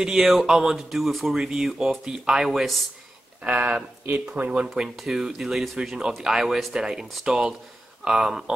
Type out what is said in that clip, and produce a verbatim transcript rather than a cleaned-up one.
Video, I want to do a full review of the i O S um, eight point one point two, the latest version of the i O S that I installed um,